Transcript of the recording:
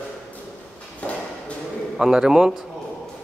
А на ремонт?